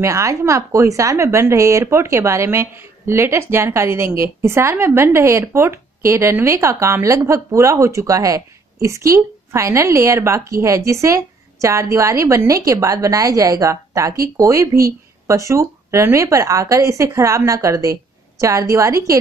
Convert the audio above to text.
में आज हम आपको हिसार में बन रहे एयरपोर्ट के बारे में लेटेस्ट जानकारी देंगे। हिसार में बन रहे एयरपोर्ट के रनवे का काम लगभग पूरा हो चुका है। इसकी फाइनल लेयर बाकी है, जिसे चार दीवारी बनने के बाद बनाया जाएगा ताकि कोई भी पशु रनवे पर आकर इसे खराब ना कर दे। चार दीवारी के।